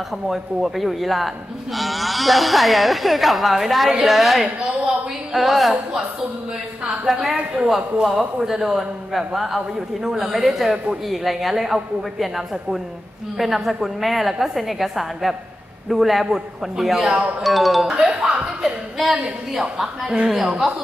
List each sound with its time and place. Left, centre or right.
0.3 s speech: centre
7.1 s a man's voice: centre
16.3 s a man's voice: centre